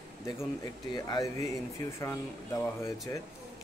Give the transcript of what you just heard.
দেখুন, একটি ivy infusion দেওয়া হয়েছে।